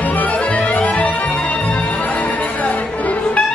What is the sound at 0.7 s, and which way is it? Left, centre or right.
Music, left.